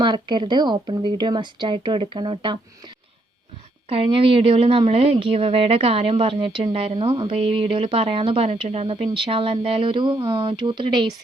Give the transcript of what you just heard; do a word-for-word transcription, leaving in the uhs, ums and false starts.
മറക്കരുത്. Open video മസ്റ്റായിട്ടും എടുക്കണം കേട്ടോ. കഴിഞ്ഞ വീഡിയോയിൽ നമ്മൾ ഗീവ് അവയുടെ കാര്യം പറഞ്ഞിട്ടുണ്ടായിരുന്നു. അപ്പോൾ ഈ വീഡിയോയിൽ പറയാമെന്ന് പറഞ്ഞിട്ടുണ്ടായിരുന്നു. അപ്പോൾ ഇൻഷാല്ല എന്തായാലും ഒരു to three days.